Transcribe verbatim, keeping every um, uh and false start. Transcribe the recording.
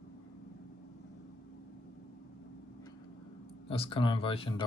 Das kann ein Weilchen dauern.